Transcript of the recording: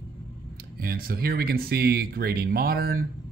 And so here we can see grading modern.